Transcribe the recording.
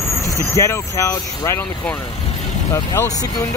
Just a ghetto couch right on the corner of El Segundo.